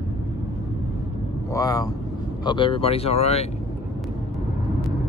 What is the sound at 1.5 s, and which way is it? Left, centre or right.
Speech, centre.